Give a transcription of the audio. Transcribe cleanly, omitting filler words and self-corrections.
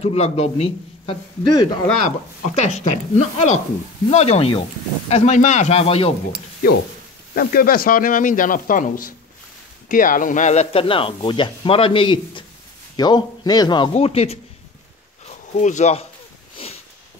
Tudlak dobni. Hát dőd a láb, a tested. Na, alakul. Nagyon jó. Ez majd mázsával jobb volt. Jó. Nem kell beszarni, mert minden nap tanulsz. Kiállunk melletted, ne aggódj. Maradj még itt. Jó? Nézd már a gurtnit. Húzza.